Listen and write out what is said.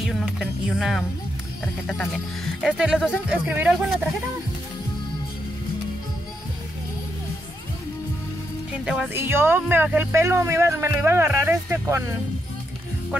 Y una tarjeta también. ¿Les vas a escribir algo en la tarjeta? Y yo me bajé el pelo, me lo iba a agarrar con